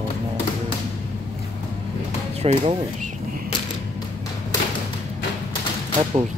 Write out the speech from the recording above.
$3. Apples.